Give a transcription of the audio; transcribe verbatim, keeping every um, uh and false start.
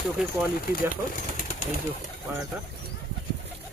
চোখের কোয়ালিটি দেখো, এই যে পায়রাটা।